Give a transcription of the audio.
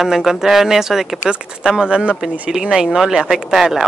Cuando encontraron eso de que pues es que te estamos dando penicilina y no le afecta a la